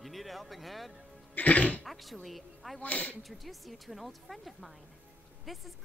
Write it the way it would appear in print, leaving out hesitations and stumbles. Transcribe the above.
You need a helping hand? Actually, I wanted to introduce you to an old friend of mine. This is